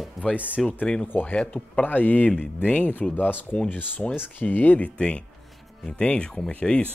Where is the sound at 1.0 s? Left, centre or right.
Left.